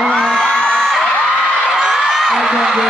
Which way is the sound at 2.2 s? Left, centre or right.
Centre.